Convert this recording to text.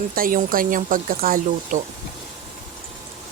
Pantay yung kanyang pagkakaluto.